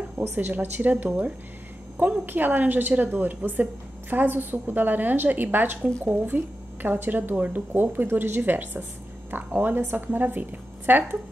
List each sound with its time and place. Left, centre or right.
0.3 s a woman's voice: right